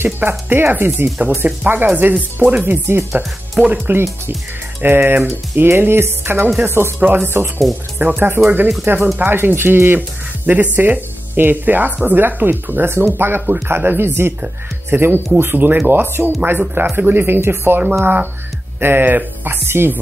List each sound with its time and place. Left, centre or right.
0.0 s speech: right